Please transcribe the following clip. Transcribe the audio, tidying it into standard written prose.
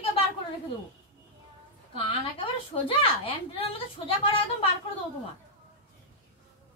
বার করে রেখে দেবো। কান একেবারে সোজা অ্যান্টেনার মতো সোজা করে একদম বার করে দেবো তোমার।